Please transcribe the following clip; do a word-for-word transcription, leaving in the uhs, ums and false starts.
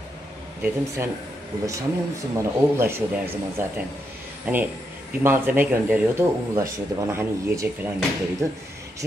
Dedim sen ulaşamıyor musun bana? O ulaşıyordu her zaman zaten. Hani bir malzeme gönderiyordu, o ulaşıyordu bana. Hani yiyecek falan gönderiyordu. Şimdi